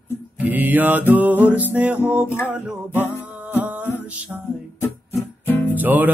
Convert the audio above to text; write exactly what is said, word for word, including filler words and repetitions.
কি আদর স্নেহ ভালোবাসায়। জড়া।